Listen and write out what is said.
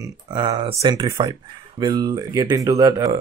Sentry 5. We'll get into that.